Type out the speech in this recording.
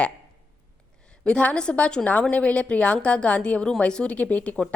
ವಿಧಾನಸಭಾ ಚುನಾವಣೆ ವೇಳೆ ಪ್ರಿಯಾಂಕಾ ಗಾಂಧಿಯವರು ಮೈಸೂರಿಗೆ ಭೇಟಿ ಕೊಟ್ಟಾಗ.